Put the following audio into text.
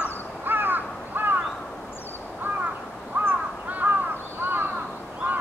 (no speech)